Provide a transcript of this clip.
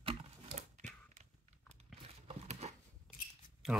All